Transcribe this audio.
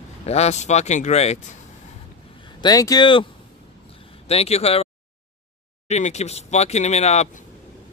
That's fucking great. Thank you. Thank you, whoever it keeps fucking me up.